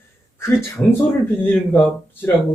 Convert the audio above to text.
그 장소를 빌리는 값이라고.